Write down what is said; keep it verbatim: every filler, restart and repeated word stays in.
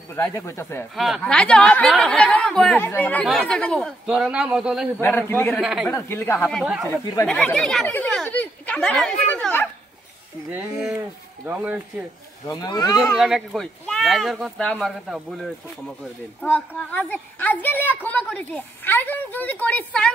রাজা কইতাছে। রাজা হবে। তোর নাম অতলে। বেটার কিলিকে বেটার কিলিকা হাতে ধরছে পীর বাড়ি। যে রং হচ্ছে রং হচ্ছে, আমি একটা কই রাজার কথা আমার কথা ভুল হয়েছে, ক্ষমা করে দিন। আজ আজকে লিয়ে ক্ষমা করেছে, আর যদি করিস।